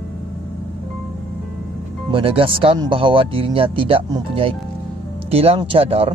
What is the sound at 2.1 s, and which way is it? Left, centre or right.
Speech, centre.